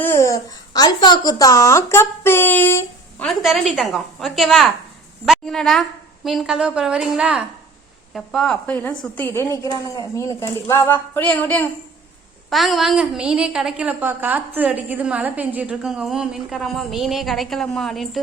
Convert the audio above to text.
அல்ஃபாக்கு தான் கப்பு. உனக்கு தரண்டி தங்கம், ஓகேவா? பாய்ங்களாடா, மீன் கழுவ போற வரீங்களா? எப்பா அப்ப எல்லாம் சுத்திக்கிட்டே நிக்கிறானுங்க மீனுக்காண்டி. வா வா, ஒடியாங்க ஒடியாங்க, வாங்க வாங்க. மீனே கிடைக்கலப்பா, காத்து அடிக்குது, மழை பெஞ்சிட்டு இருக்குங்கவும் மீன்காரம்மா மீனே கிடைக்கலம்மா அப்படின்ட்டு.